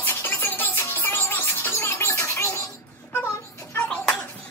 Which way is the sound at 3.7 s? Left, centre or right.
Centre.